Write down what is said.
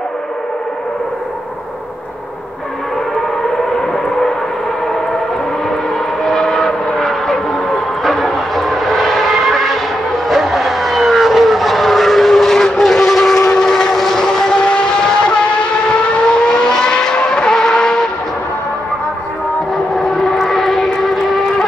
(no speech)